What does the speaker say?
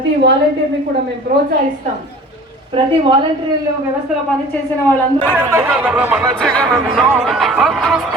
ప్రతి వాలంటీర్ని కూడా మేము ప్రోత్సహిస్తాం. ప్రతి వాలంటీర్లు వ్యవస్థలో పనిచేసిన వాళ్ళందరూ. మన జగనన్నో.